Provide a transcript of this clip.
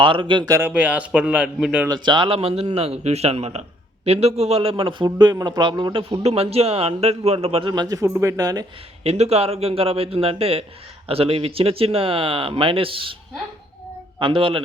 ఆరోగ్యం ఖరాబ్ అయ్యి హాస్పిటల్లో అడ్మిట్ అయిన చాలా మందిని నాకు చూసాను అనమాట. ఎందుకు వాళ్ళు మన ఫుడ్ ఏమైనా ప్రాబ్లం ఉంటే ఫుడ్ మంచిగా 100 to 100% మంచి ఫుడ్ పెట్టినా కానీ ఎందుకు ఆరోగ్యం ఖరాబ్ అవుతుందంటే అసలు ఇవి చిన్న చిన్న మైనస్ అందువల్ల.